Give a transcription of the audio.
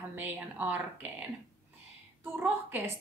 Meidän arkeen. Tuu rohkeasti.